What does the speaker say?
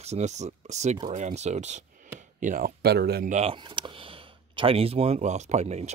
And this is a SIG brand, so it's, you know, better than the Chinese one. Well, it's probably made in China.